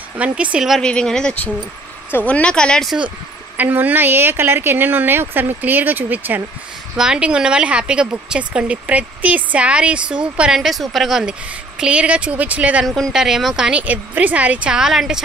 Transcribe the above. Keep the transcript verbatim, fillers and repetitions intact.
మనకి silver weaving అనేది వచ్చింది. సో ఉన్న కలర్స్ అండ్ మొన్న ఏ ఏ కలర్కి ఎన్నెన్ని ఉన్నాయో ఒకసారి మీకు క్లియర్గా చూపించాను. వాంటింగ్ ఉన్న వాళ్ళు హ్యాపీగా బుక్ చేసుకోండి. ప్రతి శారీ సూపర్ అంటే సూపర్గా ఉంది. క్లియర్గా చూపించలేదు అనుకుంటారేమో కానీ ఎవ్రీ శారీ చాలా అంటే.